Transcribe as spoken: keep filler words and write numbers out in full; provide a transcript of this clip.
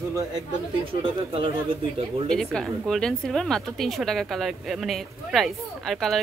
হলো একদম তিনশো টাকা, কালার হবে দুইটা, golden silver. Golden silver মাত্র তিনশো টাকা কালার, মানে প্রাইস। আর কালার।